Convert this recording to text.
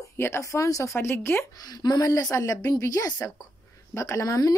የጠፋውን ሰው ፈልጌ መመለስ አለብኝ ብዬ አሰብኩ። በቃ ለማምን።